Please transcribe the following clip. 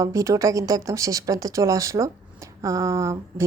ভিডিওটা কিন্তু একদম শেষ প্রান্তে চলে আসলো।